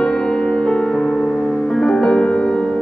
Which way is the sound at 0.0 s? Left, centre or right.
Centre.